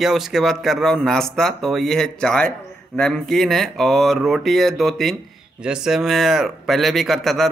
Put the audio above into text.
उसके बाद कर रहा हूँ नाश्ता। तो ये है चाय, नमकीन है और रोटी है 2-3, जैसे मैं पहले भी करता था।